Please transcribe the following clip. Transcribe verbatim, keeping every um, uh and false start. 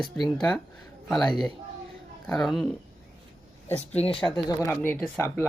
স্প্রিংটা ফালাই যায়। কারণ স্প্রিংয়ের সাথে যখন আপনি এটা সাপ।